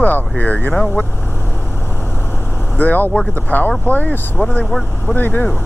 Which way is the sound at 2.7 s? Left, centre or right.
Left.